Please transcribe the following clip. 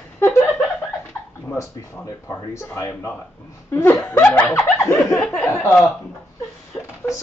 You must be fun at parties. I am not. No.